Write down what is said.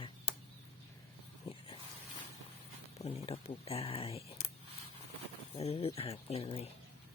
เนี่ย พวกนี้เราปลูกได้ หักเลย